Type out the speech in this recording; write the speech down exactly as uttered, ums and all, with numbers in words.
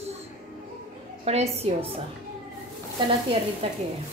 Preciosa. Esta es la tierrita que es.